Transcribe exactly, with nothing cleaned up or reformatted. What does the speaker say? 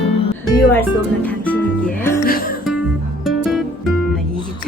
미워할 수 없는 당신이기에. 이 집.